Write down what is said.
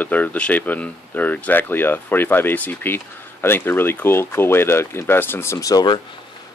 They're the shape and they're exactly a 45 ACP. I think they're really cool way to invest in some silver.